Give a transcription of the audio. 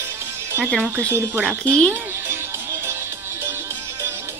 Ahora tenemos que seguir por aquí.